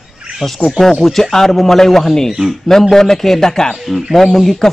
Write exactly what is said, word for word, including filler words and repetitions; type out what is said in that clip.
Parce que kooku ci aar bu ma lay wax nii, même boo nekkee Dakar, moom mu ngi.